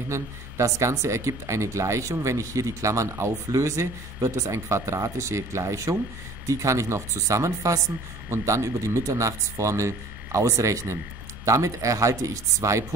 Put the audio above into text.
Das Ganze ergibt eine Gleichung. Wenn ich hier die Klammern auflöse, wird es eine quadratische Gleichung. Die kann ich noch zusammenfassen und dann über die Mitternachtsformel ausrechnen. Damit erhalte ich zwei